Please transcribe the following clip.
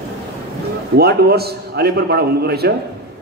Ward Dooars आलेपरबाट हुनुहुँदो रहेछ।